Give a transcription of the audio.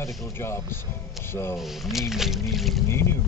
Medical jobs. So, Nini, Nini, Nini.